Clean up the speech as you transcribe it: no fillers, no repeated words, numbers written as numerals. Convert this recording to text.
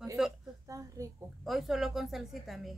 Esto está rico. Hoy solo con salsita, mija.